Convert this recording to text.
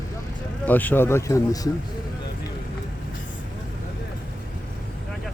Aşağıda kendisi.